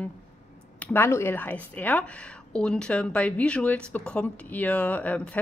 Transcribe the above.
Manuel heißt er. Und bei Visuals bekommt ihr